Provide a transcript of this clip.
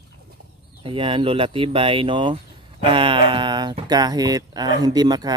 Ayan, Lola Tibay, no? Kahit hindi maka